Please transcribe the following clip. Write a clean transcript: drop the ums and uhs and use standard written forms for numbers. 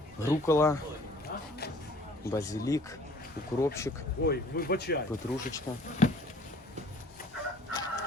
Рукола, базилік, укропчик, Ой, вибачай. Петрушечка.